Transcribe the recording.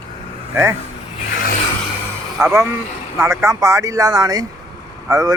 അപ്പം നടക്കാൻ പാടില്ല എന്നാണ്. അത്.